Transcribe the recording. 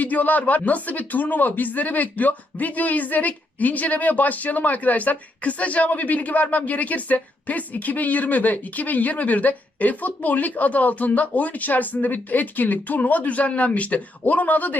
Videolar var. Nasıl bir turnuva bizleri bekliyor? Videoyu izleyerek incelemeye başlayalım arkadaşlar. Kısaca ama bir bilgi vermem gerekirse PES 2020 ve 2021'de eFootball League adı altında oyun içerisinde bir etkinlik, turnuva düzenlenmişti. Onun adı da